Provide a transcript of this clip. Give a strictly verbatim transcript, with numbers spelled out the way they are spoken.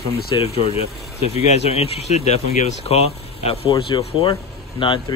From the state of Georgia. So if you guys are interested, definitely give us a call at four zero four, nine three.